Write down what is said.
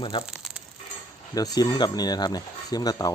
เหมือนครับ เดี๋ยวซิมกับนี่นะครับเนี่ยซิมกับเตา